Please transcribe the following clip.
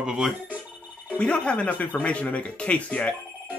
Probably. We don't have enough information to make a case yet.